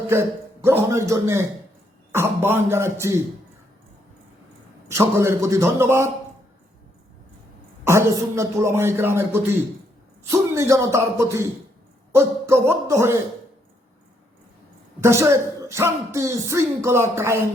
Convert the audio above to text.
গ্রহণের জন্য আহ্বান জানাচ্ছি। সকলের প্রতি ধন্যবাদ। আহলে সুন্নাত উলামায়ে কেরামের প্রতি, সুন্নি জনতার প্রতি ঐক্যবদ্ধ হয়ে দেশের শান্তি শৃঙ্খলা কায়েম।